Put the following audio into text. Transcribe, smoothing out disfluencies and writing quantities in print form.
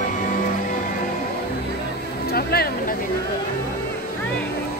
ጫፍ ላይ ነው የምናገኘው።